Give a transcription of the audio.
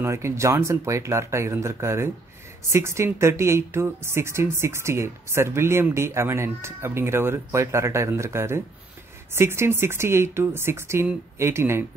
வரைக்கும் Johnson poet லாரட்டாக இருந்திருக்காரு. 1638 to 1668 Sir William de Avenant அப்படிங்கிற ஒரு பொயட் லாரட்டாக இருந்திருக்காரு. 1668 to 1689.